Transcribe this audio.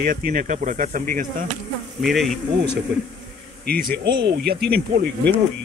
Ya tiene acá, por acá también está. Mire, y se fue. Y dice, oh, ya tienen polen, me voy.